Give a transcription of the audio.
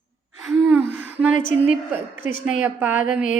మన చిన్ని కృష్ణయ్య పాదం ఏ.